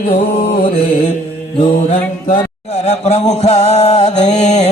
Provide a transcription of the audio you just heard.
దూరే దూరం కర ప్రముఖ.